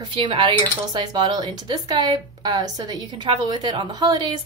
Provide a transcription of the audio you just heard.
Perfume out of your full-size bottle into this guy so that you can travel with it on the holidays.